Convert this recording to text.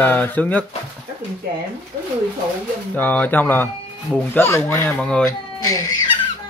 Sướng nhất. Có tình cảm, có người phụ giùm. Trời, chứ không là buồn chết luôn đó nha mọi người.